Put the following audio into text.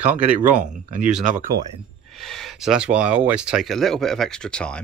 Can't get it wrong and use another coin. So that's why I always take a little bit of extra time.